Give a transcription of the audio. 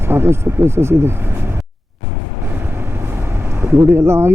ಸಾಕಷ್ಟು ಪ್ಲೇಸಸ್ ಇದೆ ನೋಡಿ ಎಲ್ಲ.